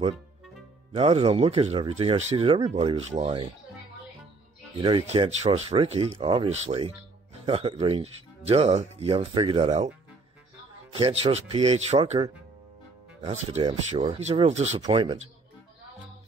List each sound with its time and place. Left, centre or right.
0.9 s speech: right
4.7 s speech: right
10.9 s speech: right